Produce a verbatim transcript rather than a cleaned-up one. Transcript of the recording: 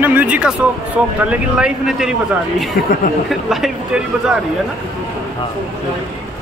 Music का शौक शौक था, लेकिन लाइफ ने तेरी बजा रही है। लाइफ तेरी बजा रही है ना। हाँ।